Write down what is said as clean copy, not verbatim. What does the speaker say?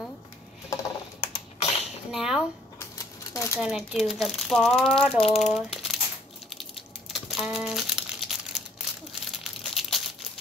Now we're gonna do the bottle.